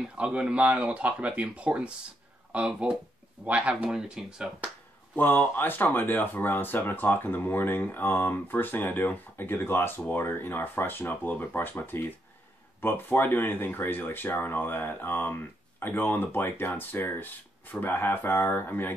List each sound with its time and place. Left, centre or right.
0.0 s speech: centre
5.1 s speech: left